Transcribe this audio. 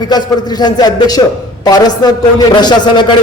विकास प्रतिष्ठानचे अध्यक्ष पारसनाथ कौल यांनी प्रशासनाकडे.